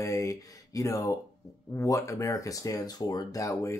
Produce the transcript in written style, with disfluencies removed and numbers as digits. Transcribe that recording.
You know, what America stands for. That way.